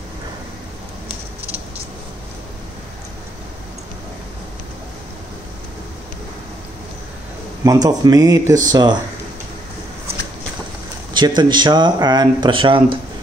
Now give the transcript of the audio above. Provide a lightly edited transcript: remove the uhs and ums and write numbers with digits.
Month of May, it is Chetan Shah and Prashant.